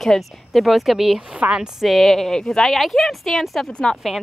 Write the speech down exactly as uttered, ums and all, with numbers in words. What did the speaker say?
Because they're both gonna be fancy. Because I, I can't stand stuff that's not fancy.